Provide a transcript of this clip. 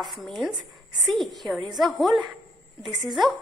Means, see, here is a whole, this is a